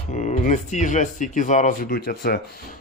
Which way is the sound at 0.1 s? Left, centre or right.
Left.